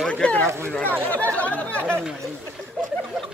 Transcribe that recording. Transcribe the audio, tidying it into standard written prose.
கேக்கு நாசம் பண்ணிடுவாங்க.